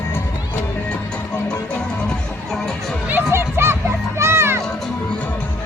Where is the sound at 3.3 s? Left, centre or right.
Right.